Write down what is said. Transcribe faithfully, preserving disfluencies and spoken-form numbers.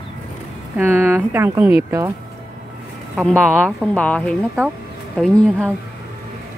À, thức ăn công nghiệp rồi. Còn bò, phân bò thì nó tốt, tự nhiên hơn.